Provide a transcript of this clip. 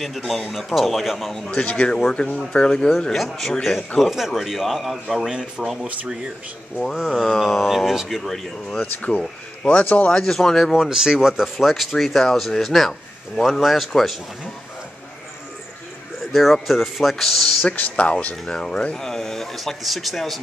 Extended loan up until I got my own radio. Did you get it working fairly good? Or? Yeah, sure did. Cool. Love that radio. I ran it for almost 3 years. Wow. And it is a good radio. Well, that's cool. Well, that's all. I just wanted everyone to see what the Flex 3000 is. Now, one last question. They're up to the Flex 6000 now, right? It's like the 6000.